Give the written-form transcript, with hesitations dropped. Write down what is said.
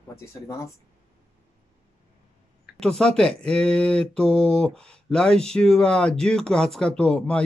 お待ちしております。さて、来週は19、20日と、まあ、